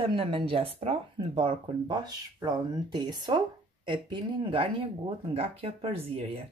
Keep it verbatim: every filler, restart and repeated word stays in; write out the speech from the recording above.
Në mëngjes pra, në barkun bosh, pra në tesull, e pini nga një gotë nga kjo përzierje.